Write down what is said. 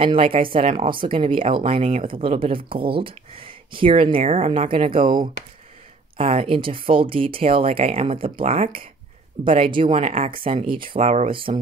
And like I said, I'm also going to be outlining it with a little bit of gold here and there. I'm not going to go into full detail like I am with the black, but I do want to accent each flower with some